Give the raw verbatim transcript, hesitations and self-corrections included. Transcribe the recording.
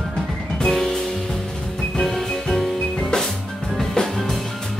(no speech)